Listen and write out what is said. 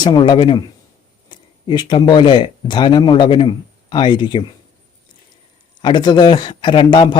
ഉള്ളവനും ഇഷ്ടം പോലെ ധനമുള്ളവനും ആയിരിക്കും. അടുത്തത് രണ്ടാം.